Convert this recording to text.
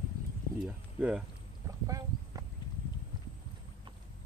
Gì vậy? Ghê à? Bắt pháo.